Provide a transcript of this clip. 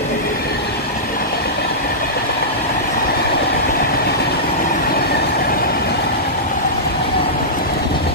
(no speech)